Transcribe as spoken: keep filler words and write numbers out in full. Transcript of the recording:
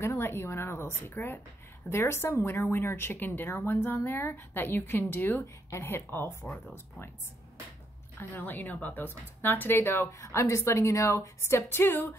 I'm gonna let you in on a little secret. There's some winner, winner chicken dinner ones on there that you can do and hit all four of those points. I'm gonna let you know about those ones. Not today though. I'm just letting you know step two.